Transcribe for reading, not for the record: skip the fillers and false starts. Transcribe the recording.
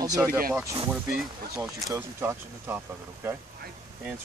Inside that box you want to be, as long as your toes are touching the top of it, okay? Hands.